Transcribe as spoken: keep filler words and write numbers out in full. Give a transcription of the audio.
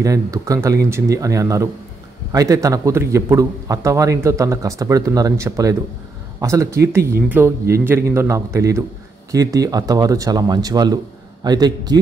తీరని దుఃఖం కలిగించింది అని అన్నారు. అయితే తన కూతురు ఎప్పుడూ అత్తవారింట్లో తనను కష్టపెడుతున్నారని చెప్పలేదు. అసలు కీర్తి ఇంట్లో ఏం జరిగిందో నాకు తెలియదు. కీర్తి అత్తవారు చాలా మంచివాళ్ళు. అయితే కీర్తి.